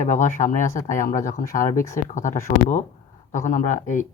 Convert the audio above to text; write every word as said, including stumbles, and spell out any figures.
ব্যবহার সামনে আছে, তাই আমরা যখন সার্বিক সেট কথাটা শুনবো তখন আমরা এই।